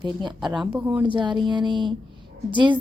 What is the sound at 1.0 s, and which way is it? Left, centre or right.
Speech, right.